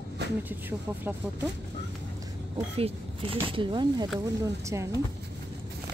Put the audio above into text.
كما تشوفوا في la photo، وفيه جوج ألوان، هذا هو اللون الثاني.